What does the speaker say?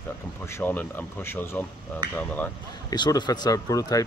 that can push on and push us on down the line. He sort of fits our prototype.